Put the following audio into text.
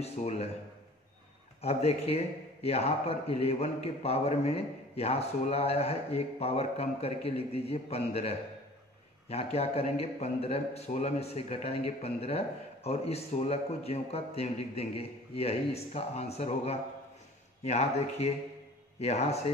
16। अब देखिए यहाँ पर 11 के पावर में यहाँ 16 आया है, एक पावर कम करके लिख दीजिए 15। यहाँ क्या करेंगे, 15 16 में से घटाएंगे 15 और इस 16 को ज्यों का त्यों लिख देंगे, यही इसका आंसर होगा। यहाँ देखिए यहाँ से।